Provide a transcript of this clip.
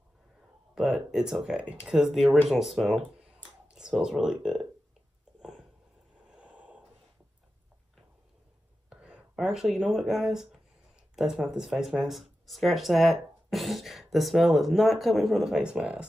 But it's okay, because the original smell smells really good. Or actually, you know what, guys? That's not this face mask. Scratch that. The smell is not coming from the face mask.